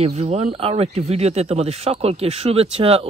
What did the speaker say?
Everyone, আরও একটি ভিডিওতে তোমাদের সকলকে শুভেচ্ছা।